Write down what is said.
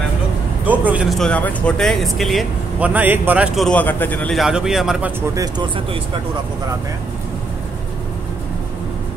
हम लोग दो प्रोविजन स्टोर यहाँ पे छोटे हैं इसके लिए, वरना एक बड़ा स्टोर हुआ करता है जनरली। आज भी हमारे पास छोटे स्टोर्स हैं तो इसका टूर आपको कराते हैं।